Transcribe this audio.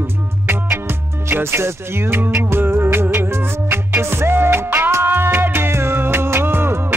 Just a few words to say I do.